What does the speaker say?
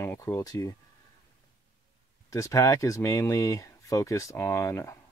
Animal cruelty. This pack is mainly focused on